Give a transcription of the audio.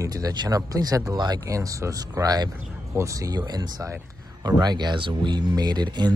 New to the channel, please hit the like and subscribe. We'll see you inside. All right, guys, we made it.